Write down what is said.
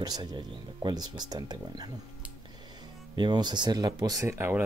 Saiyajin, lo cual es bastante buena, ¿no? Bien, vamos a hacer la pose ahora.